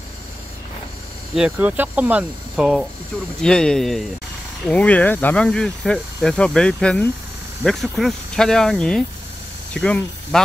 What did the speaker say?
예, 그거 조금만 더 이쪽으로 붙여. 예. 오후에 남양주에서 매입한 맥스크루즈 차량이 지금 막